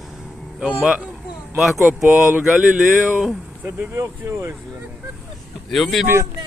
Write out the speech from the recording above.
É o Marco Polo Galileu. Você bebeu o que hoje, né? Eu bebi.